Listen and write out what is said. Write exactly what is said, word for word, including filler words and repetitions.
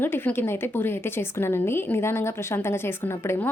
Tiffin కింద అయితే పూరి అయితే చేసుకున్నానండి. నిదానంగా ప్రశాంతంగా చేసుకున్నప్పుడేమో.